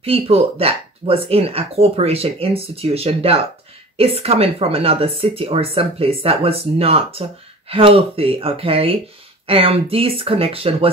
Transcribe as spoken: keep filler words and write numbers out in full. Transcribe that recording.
People that was in a corporation institution that is coming from another city or someplace that was not healthy, okay? And this connection was.